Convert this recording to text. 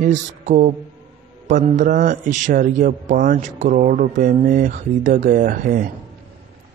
इसको 15.5 करोड़ रुपए में ख़रीदा गया है।